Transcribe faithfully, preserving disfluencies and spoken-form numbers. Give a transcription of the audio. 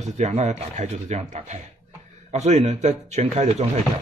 是这样，那要打开就是这样打开啊。所以呢，在全开的状态下。